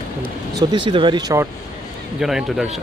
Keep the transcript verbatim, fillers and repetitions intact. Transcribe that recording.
So this is a very short, you know, introduction.